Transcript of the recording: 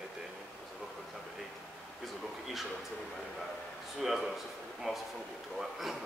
Enye uzolokhu mhlawumbe 8 izolokhu isho ukuthi imali engaka. Usuyazi wena uma usufuna uku-withdraw.